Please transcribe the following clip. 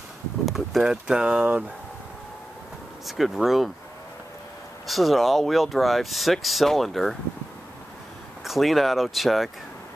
We'll put that down. It's a good room. This is an all-wheel drive, 6-cylinder, clean auto check.